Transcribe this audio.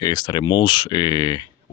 Estaremos.